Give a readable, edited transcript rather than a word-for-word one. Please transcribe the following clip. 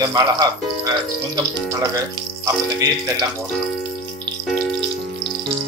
மிளகா, சொந்த மிளகு, அப்புறம் இந்த வேப்பில எல்லாம் போடணும்.